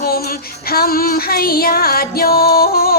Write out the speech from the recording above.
ม ทำให้ญาติโย